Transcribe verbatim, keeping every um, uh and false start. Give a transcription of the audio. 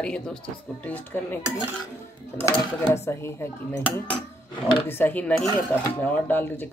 है दोस्तों इसको टेस्ट करने की, तो नमक वगैरह सही है कि नहीं, और यदि सही नहीं है तो आप इसमें और डाल दीजिए।